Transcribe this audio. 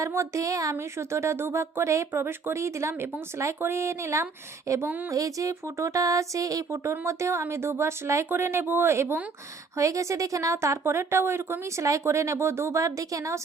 তার মধ্যে আমি সুতোটা দুভাগ করে প্রবেশ করিয়ে দিলাম এবং সেলাই করিয়ে নিলাম। এবং এই যে ফুটোটা আছে এই ফুটোর মধ্যেও আমি দুবার সেলাই করে নেব এবং হয়ে গেছে দেখে নাও। তারপরেরটাও এরকমই সেলাই করে নেব দুবার, দেখে নাও।